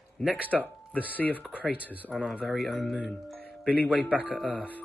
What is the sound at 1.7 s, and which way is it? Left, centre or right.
Speech, right.